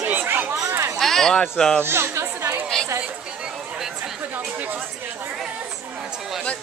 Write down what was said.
Awesome. No, Gus and I said, I'm putting all the pictures together.